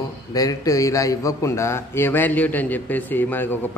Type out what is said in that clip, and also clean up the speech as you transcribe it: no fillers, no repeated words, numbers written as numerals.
direct ఇలా ఇవ్వకుండా evaluate అని చెప్పేసి మనకు ఒక